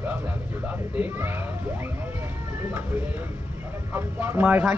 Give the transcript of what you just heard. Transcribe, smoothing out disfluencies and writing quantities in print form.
Đó làm cái chuyện đó thì tiếc mà. Mời Phan.